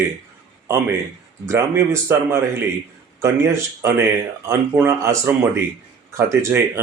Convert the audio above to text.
અમે ગ્રામ્ય વિસ્તારમાં રહેલી કન્યા અને અન્નપૂર્ણા આશ્રમ મઢી ખાતે જઈ.